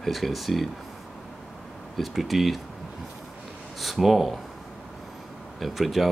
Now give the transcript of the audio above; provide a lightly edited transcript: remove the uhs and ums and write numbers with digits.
As you can see, it's pretty small and fragile.